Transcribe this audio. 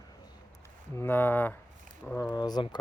На замках.